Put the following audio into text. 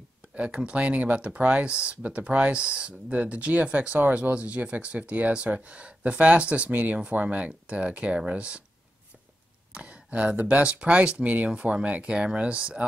complaining about the price, but the price, the GFXR as well as the GFX50S are the fastest medium format cameras, the best priced medium format cameras.